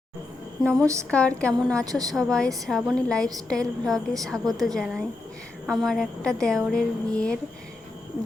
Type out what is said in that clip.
নমস্কার, কেমন আছো সবাই? শ্রাবণী লাইফস্টাইল ব্লগে স্বাগত জানাই। আমার একটা দেওরের বিয়ের।